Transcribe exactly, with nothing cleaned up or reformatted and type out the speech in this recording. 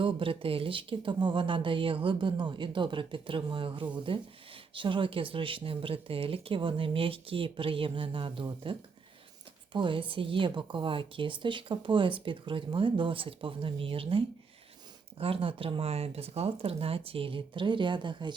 До бретелечки, тому вона дає глибину і добре підтримує груди. Широкі зручні бретельки, вони м'які і приємні на дотик. В поясі є бокова кісточка, пояс під грудьми досить повномірний. Гарно тримає бюстгальтер на тілі. Три ряда.